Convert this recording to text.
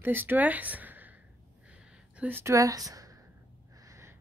This dress. So this dress.